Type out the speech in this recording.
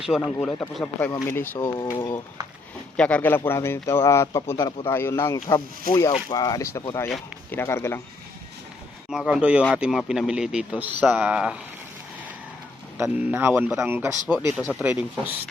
Presyo ng gulay. Tapos na po tayo mamili. So, kakarga lang po natin ito at papunta na po tayo ng Cabuyao. Paalis na po tayo. Kinakarga lang. Mga kaundo, yung ating mga pinamili dito sa Tanauan, Batangas po, dito sa trading post.